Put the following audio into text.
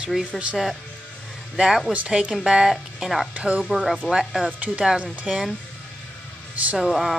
Reefer set. That was taken back in October of 2010. So